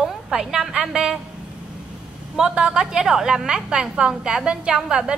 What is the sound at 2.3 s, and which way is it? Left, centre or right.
A woman's voice, centre.